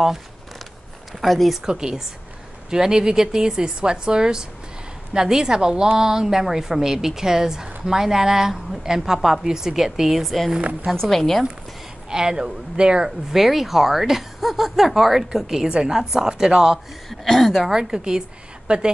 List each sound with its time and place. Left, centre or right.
1.2 s speech: centre
1.7 s a woman's voice: right
10.2 s speech: centre
12.1 s speech: centre
13.3 s a woman's voice: centre
17.1 s speech: centre
17.5 s a woman's voice: centre
18.7 s speech: right